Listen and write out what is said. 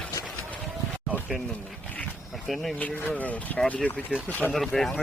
10 ఉన్నాయి. ఆ 10 ఇమీడియట్గా స్టార్ట్ చేపించేస్తే తొందర బేస్మెంట్.